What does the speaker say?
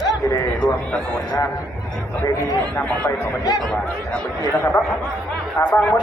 ที่ได้ร่วมสนับสนุนงานประเพณีนำบั้งไฟของประเทศสว่างนะครับ เมื่อกี้นะครับเนาะ บางมด